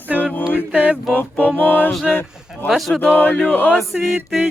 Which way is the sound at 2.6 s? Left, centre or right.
Centre.